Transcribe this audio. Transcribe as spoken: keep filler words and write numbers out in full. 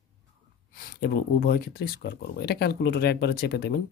এবং উভয় ক্ষেত্রে স্কোয়ার করব। এটা ক্যালকুলেটরে একবারে চেপে দেবেন।